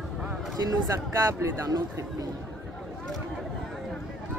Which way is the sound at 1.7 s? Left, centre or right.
Right.